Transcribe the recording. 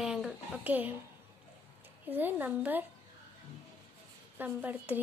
Triangle. Okay, இது number 3.